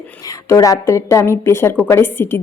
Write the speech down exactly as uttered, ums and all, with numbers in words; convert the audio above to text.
তো রাত্রেরটা আমি প্রেশার কুকারে সিটি।